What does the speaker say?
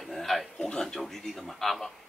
咧，好多人做呢啲噶嘛。啱啊。